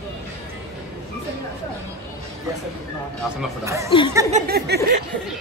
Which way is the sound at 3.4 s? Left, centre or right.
Centre.